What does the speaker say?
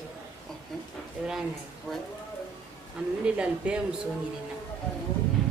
I bara ɲa. Ouais. Anu n de la bɛɛ muso ɲini na.